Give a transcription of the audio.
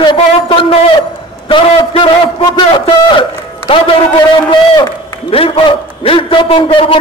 পাওয়ার জন্য যারা আজকে রাজপথে আছে তাদের উপর আমরা নির্যাতন করব।